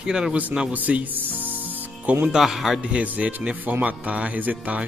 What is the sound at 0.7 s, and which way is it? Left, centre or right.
Speech, right.